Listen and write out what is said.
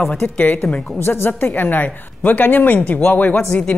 Và thiết kế thì mình cũng rất rất thích em này. Với cá nhân mình thì Huawei Watch GT.